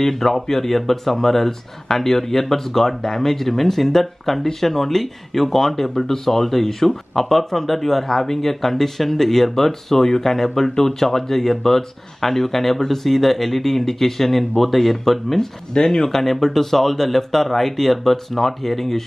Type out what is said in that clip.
Drop your earbuds somewhere else and your earbuds got damaged means in that condition only you can't able to solve the issue. Apart from that, you are having a conditioned earbuds, so you can able to charge the earbuds and you can able to see the LED indication in both the earbud means then you can able to solve the left or right earbuds not hearing issue.